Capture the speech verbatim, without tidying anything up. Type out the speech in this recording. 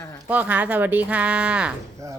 พ่อขาสวัสดีค่ะ ครับ